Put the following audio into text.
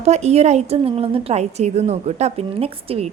അപ്പോൾ ഈ ഒരു ഐറ്റം നിങ്ങളൊന്ന് ട്രൈ ചെയ്ത് നോക്കൂ കേട്ടോ. പിന്നെ നെക്സ്റ്റ് വീഡിയോ.